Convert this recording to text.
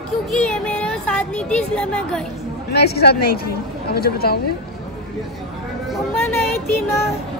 क्योंकि ये मेरे साथ नहीं थी इसलिए मैं गई। मैं इसके साथ नहीं थी, आप मुझे बताओगे? मम्मा नहीं थी ना।